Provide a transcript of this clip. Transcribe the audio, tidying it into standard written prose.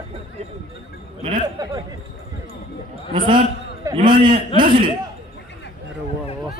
Вперед! На старт! Внимание! Начали! अरे वा वा.